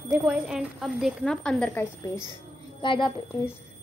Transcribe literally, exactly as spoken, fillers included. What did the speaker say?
देखो guys, and अब देखना आप अंदर का स्पेस। गाइस आप इस।